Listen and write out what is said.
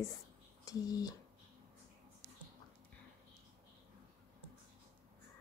The.